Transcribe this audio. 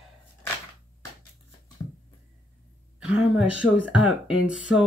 Karma shows up in so